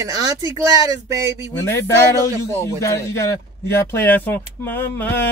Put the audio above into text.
And Auntie Gladys, baby. When they battle, you gotta play that song. Mama.